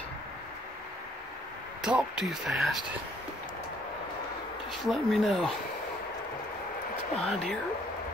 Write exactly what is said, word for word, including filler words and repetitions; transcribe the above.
Talk too fast, just let me know what's behind here.